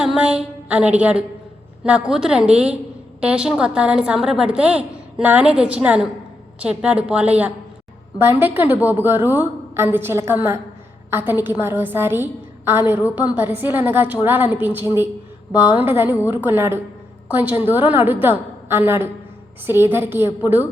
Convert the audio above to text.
అమ్మాయి అని అడిగాడు. నా కూతురండి, స్టేషన్కి వస్తానని సంబరపడితే నానే తెచ్చినాను చెప్పాడు పోలయ్య. బండెక్కండి బాబుగారు అంది చిలకమ్మ. అతనికి మరోసారి ఆమె రూపం పరిశీలనగా చూడాలనిపించింది. బావుండదని ఊరుకున్నాడు. కొంచెం దూరం నడుద్దాం అన్నాడు. శ్రీధర్కి ఎప్పుడూ.